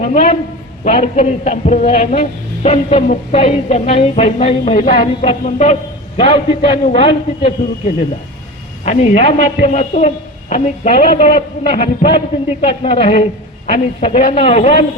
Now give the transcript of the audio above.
म्हणून वारकरी संप्रदायानं संत मुक्ताई जनाई बहिणाई महिला हरिपाठ मंडळ गाव तिथे आणि वाण तिथे सुरू केलेलं आहे. आणि ह्या माध्यमातून आम्ही गावागावात पुन्हा हरिपाठ दिंडी काढणार आहे आणि सगळ्यांना आव्हान.